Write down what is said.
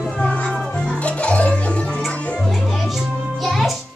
Yes.